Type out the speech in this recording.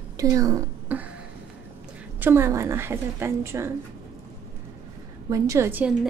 对啊，这么晚了还在搬砖，闻者见。